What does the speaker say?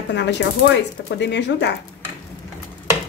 Panela de arroz pra poder me ajudar.